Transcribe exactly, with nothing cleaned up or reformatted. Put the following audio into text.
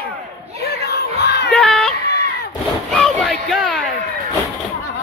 You know what? No! Oh my God!